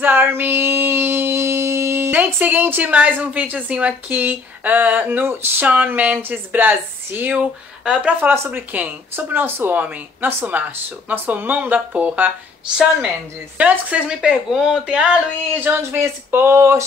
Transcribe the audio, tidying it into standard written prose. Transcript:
Army! Gente, seguinte, mais um videozinho aqui no Shawn Mendes Brasil, pra falar sobre quem? Sobre o nosso homem, nosso macho, nosso homão da porra, Shawn Mendes. Antes que vocês me perguntem, ah, Luiz, de onde vem esse post?